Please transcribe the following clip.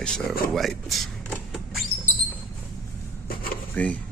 So white. Okay.